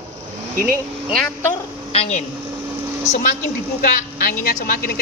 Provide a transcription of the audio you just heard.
Ini ngatur angin. Semakin dibuka, anginnya semakin.